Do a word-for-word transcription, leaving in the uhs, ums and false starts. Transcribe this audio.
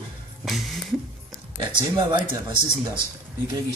Erzähl mal weiter, was ist denn das? Wie kriege ich